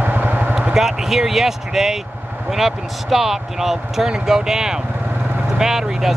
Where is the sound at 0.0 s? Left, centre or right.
Right.